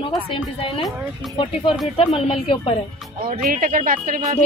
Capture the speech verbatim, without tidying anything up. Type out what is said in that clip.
का same design है, forty four width है, मलमल के ऊपर है। और रेट अगर बात करें भाभी?